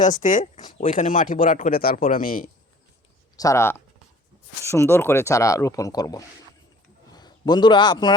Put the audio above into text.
আস্তে ওইখানে মাটি ভরাট করে তারপর আমি চারা সুন্দর করে চারা রোপণ করব। বন্ধুরা, আপনারা।